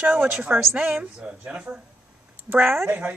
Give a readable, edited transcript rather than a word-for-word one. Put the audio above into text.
Show, what's your first name? Jennifer? Brad? Hey, how